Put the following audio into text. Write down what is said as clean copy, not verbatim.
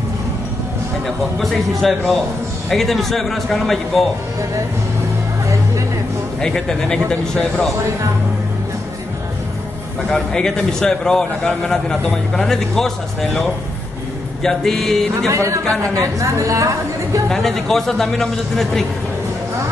Δεν έχω. Πώς έχεις μισό ευρώ; Έχετε μισό ευρώ να σας κάνω μαγικό; Δεν έχω. Έχετε, δεν έχετε μισό ευρώ; Να κάνουμε. Έχετε μισό ευρώ να κάνουμε ένα δυνατό μαγικό; Να είναι δικό σας θέλω. Γιατί είναι διαφορετικά να είναι δικό σας, να μην νομίζω ότι είναι τρίκ.